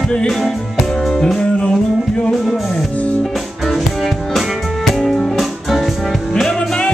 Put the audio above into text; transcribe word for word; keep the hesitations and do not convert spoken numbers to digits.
Baby, let alone your ass. Every man.